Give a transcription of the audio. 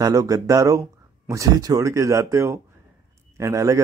सालो गद्दारो, मुझे छोड़ के जाते हो। एंड अलग।